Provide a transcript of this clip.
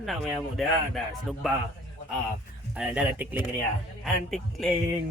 Na may amo dia da sinugba. Ah, ay dala tikling niya. Ang tikling.